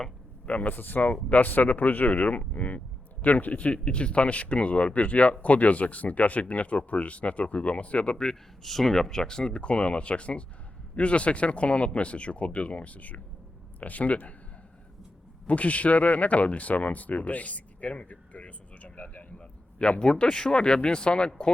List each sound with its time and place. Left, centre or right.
0.4 s speech: left
8.6 s speech: centre; by 14.3 s left
15.4 s speech: left
19.4 s speech: left